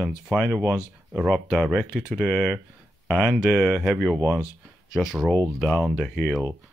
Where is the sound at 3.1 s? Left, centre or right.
Centre.